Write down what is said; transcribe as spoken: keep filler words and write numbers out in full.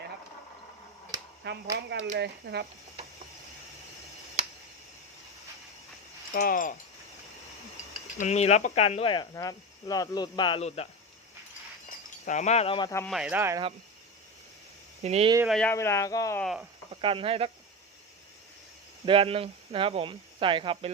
ครับ ทำพร้อมกันเลยนะครับ ก็ มันมีรับประกันด้วยนะครับหลอดหลุดบ่าหลุดอะ สามารถเอามาทำใหม่ได้นะครับ ทีนี้ระยะเวลาก็ประกันให้สัก เดือนหนึ่งนะครับผมใส่ขับไป